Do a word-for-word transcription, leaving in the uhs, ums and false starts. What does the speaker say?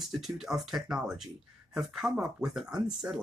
Institute of Technology have come up with an unsettling.